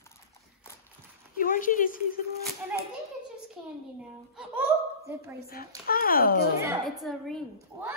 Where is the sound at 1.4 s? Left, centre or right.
Left.